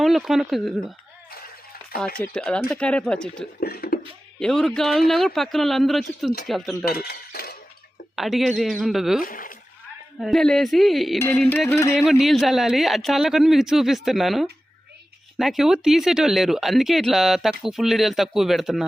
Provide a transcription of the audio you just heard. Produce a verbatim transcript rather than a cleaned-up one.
కొనకు ఇదిగో ఆ చెట్టు, అదంతా కరేపా చెట్టు. ఎవరికి కావాలన్నా కూడా పక్కన వాళ్ళు అందరూ వచ్చి తుంచుకెళ్తుంటారు, అడిగేది ఏమి ఉండదు. లేసి నేను ఇంటి దగ్గర నేను కూడా నీళ్ళు చల్లాలి, అది చల్లకుండా మీకు చూపిస్తున్నాను. నాకు ఎవరు తీసేటోళ్ళు లేరు, అందుకే ఇట్లా తక్కువ ఫుల్ వీడియోలు తక్కువ పెడుతున్నాను.